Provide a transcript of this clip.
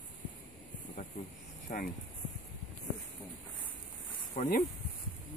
Bo tak tu schrzani. Po nim?